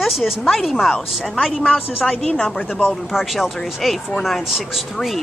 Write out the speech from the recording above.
This is Mighty Mouse, and Mighty Mouse's ID number at the Baldwin Park Shelter is A4963.